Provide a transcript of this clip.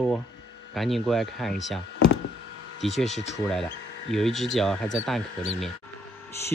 赶紧过来看一下，的确是出来了，有一只脚还在蛋壳里面。